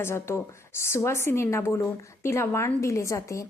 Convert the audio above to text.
जातो. सुवासिनींना बोलवून तिला वाण दिले जाते.